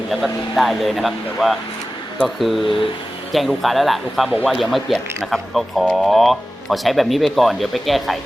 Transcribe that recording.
แล้วก็ติดได้เลยนะครับ แต่ว่า ก็คือแจ้งลูกค้าแล้วล่ะลูกค้าบอกว่ายังไม่เปลี่ยนนะครับ ก็ขอใช้แบบนี้ไปก่อนเดี๋ยวไปแก้ไข